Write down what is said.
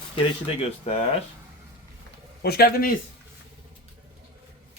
Keleşi de göster. Hoş geldiniz.